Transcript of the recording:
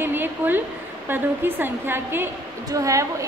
लिए कुल पदों की संख्या के जो है वो।